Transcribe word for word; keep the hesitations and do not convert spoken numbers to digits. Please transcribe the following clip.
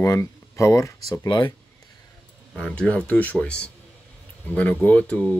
One power supply, and you have two choice. I'm gonna go to.